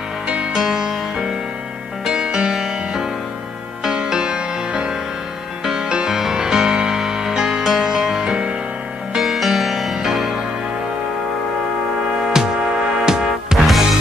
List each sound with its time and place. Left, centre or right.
0.3 s music: centre
8.2 s music: right
9.1 s music: centre
12.3 s music: centre